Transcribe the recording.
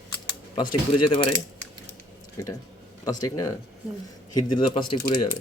Plastic পুড়ে যেতে পারে, এটা প্লাস্টিক না, হিট দিলে তো প্লাস্টিক পুড়ে যাবে।